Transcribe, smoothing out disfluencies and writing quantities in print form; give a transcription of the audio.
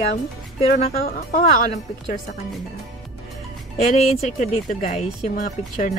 Pero nakakuha ako ng picture sa kanila. Ayan, i-insert ko dito guys, yung mga picture.